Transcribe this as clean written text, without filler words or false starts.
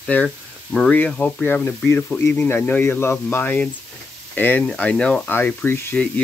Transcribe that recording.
There. Maria, hope you're having a beautiful evening. I know you love Mayans, and I know I appreciate you.